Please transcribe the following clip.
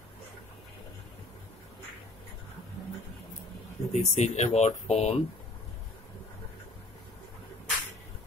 This is about phone.